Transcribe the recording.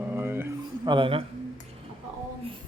อะไรนะ เอาผ้าอ้อม